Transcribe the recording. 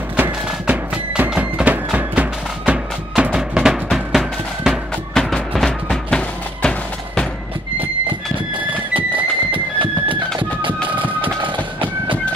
(no speech)